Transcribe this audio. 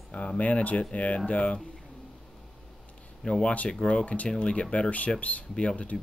manage it, and you know, watch it grow, continually get better ships, be able to do